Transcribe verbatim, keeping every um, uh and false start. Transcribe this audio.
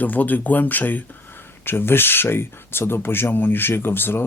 Do wody głębszej czy wyższej co do poziomu niż jego wzrost.